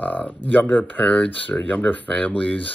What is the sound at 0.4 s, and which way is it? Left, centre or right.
Speech, left.